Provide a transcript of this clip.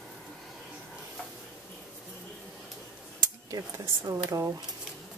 Give this a little.